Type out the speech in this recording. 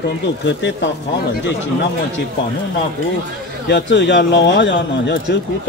Rau ntuj kawg teb to qhov lawm ntsej tsis noj muaj tsis pom hnub no kuv yog txwj yog laus yog nom yog tswv kuv.